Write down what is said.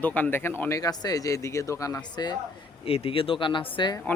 দোকান দেখেন অনেক আছে, এই যে এদিকে দোকান আছে, এদিকে দোকান আছে।